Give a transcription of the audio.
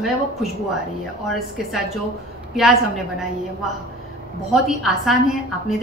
है वो खुशबू आ रही है। और इसके साथ जो प्याज हमने बनाई है, वाह, बहुत ही आसान है। आपने।